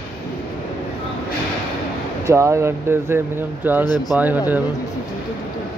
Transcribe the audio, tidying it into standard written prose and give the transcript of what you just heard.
4 घंटे से मिनिमम 4 से 5 घंटे।